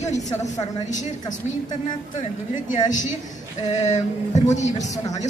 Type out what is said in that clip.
Io ho iniziato a fare una ricerca su internet nel 2010 per motivi personali. Io